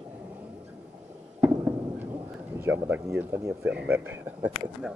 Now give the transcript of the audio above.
Het is jammer dat ik dat niet op film heb.